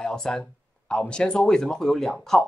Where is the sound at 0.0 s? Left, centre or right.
Centre.